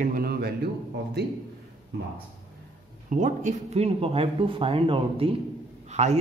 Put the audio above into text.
Minimum value of the marks. What if we have to find out the highest?